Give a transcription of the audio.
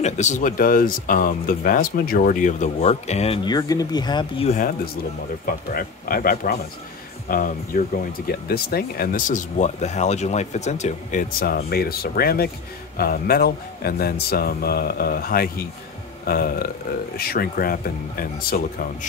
This is what does the vast majority of the work, and you're going to be happy you had this little motherfucker. I promise. You're going to get this thing, and this is what the halogen light fits into. It's made of ceramic, metal, and then some high heat shrink wrap and silicone.